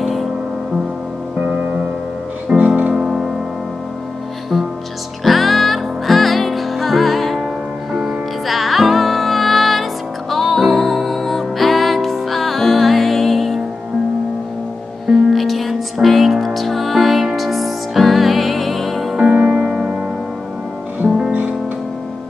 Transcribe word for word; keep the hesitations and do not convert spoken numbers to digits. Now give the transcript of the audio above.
Just try to find a heart as hard as a cold man to find. I can't take the time to say.